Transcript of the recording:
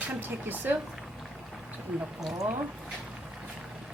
참치 액기스 조금 넣고.